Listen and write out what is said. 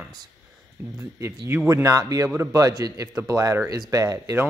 If you would not be able to budget if the bladder is bad. It